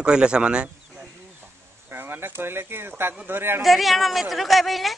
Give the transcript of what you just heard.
କହିଲେ ସେମାନେ? ସେମାନେ କହିଲେ କି ତାକୁ ଧରି ଆଣ। ଧରି ଆଣ ମିତ୍ରୁ କହିବେ।